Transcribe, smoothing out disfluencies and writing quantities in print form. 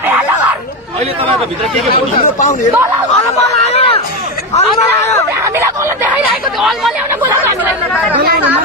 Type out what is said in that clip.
अहिले तपाईँहरूको भित्र के के भन्यो? हामीलाई कसले देखाइरहेको थियो? अलमल्याउन बोलाएको हामीलाई।